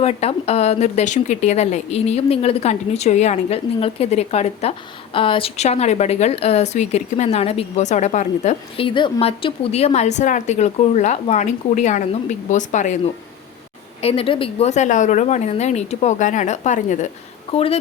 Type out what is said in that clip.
വട്ടം നിർദ്ദേശം കിട്ടിയതല്ലേ, ഇനിയും നിങ്ങളിത് കണ്ടിന്യൂ ചെയ്യുകയാണെങ്കിൽ നിങ്ങൾക്കെതിരെ കടുത്ത ശിക്ഷാ നടപടികൾ സ്വീകരിക്കുമെന്നാണ് ബിഗ് ബോസ് അവിടെ പറഞ്ഞത്. ഇത് മറ്റു പുതിയ മത്സരാർത്ഥികൾക്കുള്ള വാണിംഗ് കൂടിയാണെന്നും ബിഗ് ബോസ് പറയുന്നു. എന്നിട്ട് ബിഗ് ബോസ് എല്ലാവരോടും വണിൽ നിന്ന് എണീറ്റ് പോകാനാണ് പറഞ്ഞത്. കൂടുതൽ.